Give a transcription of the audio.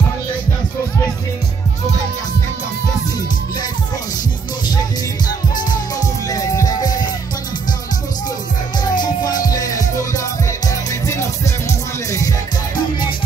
One leg dance, no spacing. No leg and I'm facing. Leg front, shoot, no shaking. Double leg, leg, one down, close, close. Move one leg, go down. Maintain yourself, move one leg.